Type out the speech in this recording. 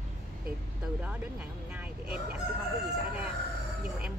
Thì từ đó đến ngày hôm nay thì em với anh cũng không có gì xảy ra, nhưng mà em.